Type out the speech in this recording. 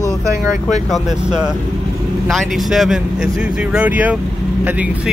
Little thing right quick on this 97 Isuzu Rodeo. As you can see,